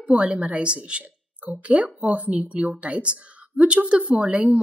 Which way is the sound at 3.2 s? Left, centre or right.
Right.